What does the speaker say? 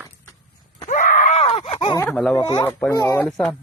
Oh, malawak-lawak pa yung wawalisan.